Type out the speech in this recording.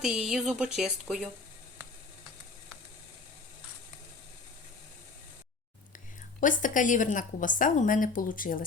Її зубочисткою. Ось така ліверна ковбаса у мене вийшла.